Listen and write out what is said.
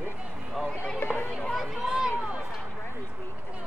Oh.